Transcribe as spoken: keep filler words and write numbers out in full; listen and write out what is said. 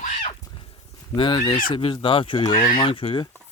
Neredeyse bir dağ köyü, orman köyü.